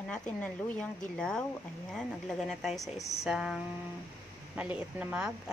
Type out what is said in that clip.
Natin ng luyang dilaw. Ayan, naglagay na tayo sa isang maliit na mug.